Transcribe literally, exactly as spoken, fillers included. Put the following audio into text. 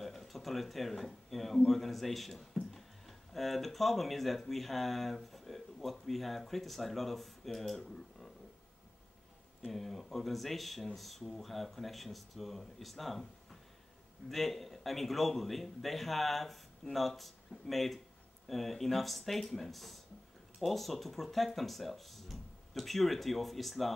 Totalitarian uh, organization. Uh, the problem is that we have uh, what we have criticized a lot of uh, uh, organizations who have connections to Islam. They, I mean, globally, they have not made uh, enough statements also to protect themselves, the purity of Islam.